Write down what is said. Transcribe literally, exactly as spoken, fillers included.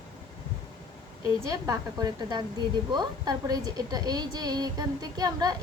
এই যে বাঁকা করে একটা দাগ দিয়ে দিব। তারপরে এই যে এটা, এই যে এইখান থেকে আমরা।